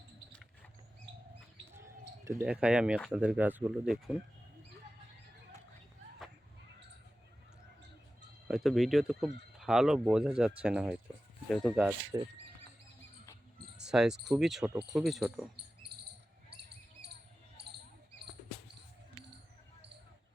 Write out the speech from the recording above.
তো দেখাই আমি আপনাদের গাছগুলো, দেখুন। হয়তো ভিডিওতে খুব ভালো বোঝা যাচ্ছে না হয়তো, যেহেতু গাছের সাইজ খুবই ছোট, খুবই ছোট।